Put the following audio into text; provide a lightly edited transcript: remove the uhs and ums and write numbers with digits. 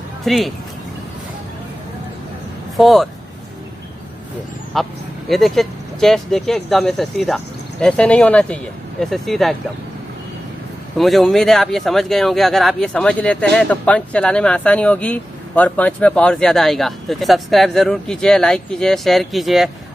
3 4। आप ये देखिए चेस्ट देखिए एकदम ऐसे सीधा, ऐसे नहीं होना चाहिए, ऐसे सीधा एकदम। तो मुझे उम्मीद है आप ये समझ गए होंगे। अगर आप ये समझ लेते हैं तो पंच चलाने में आसानी होगी और पंच में पावर ज़्यादा आएगा। तो सब्सक्राइब ज़रूर कीजिए, लाइक कीजिए, शेयर कीजिए।